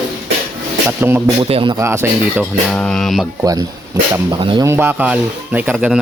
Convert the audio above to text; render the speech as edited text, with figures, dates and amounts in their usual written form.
Tatlong magbubuti ang naka-assign dito na magkwan, magtambak. Ano, yung bakal, naikarga na.